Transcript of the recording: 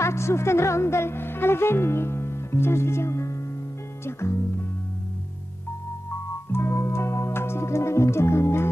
Patrzył w ten rondel, ale we mnie wciąż widział Giocondę. Czy wyglądam jak Gioconda?